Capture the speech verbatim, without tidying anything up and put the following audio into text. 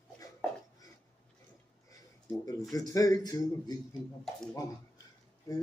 What does it take to be number one?